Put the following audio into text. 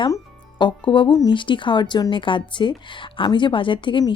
অক্কবাবু মিষ্টি খাওয়ার জন্যে কাঁদছে। আমি যে বাজার থেকে।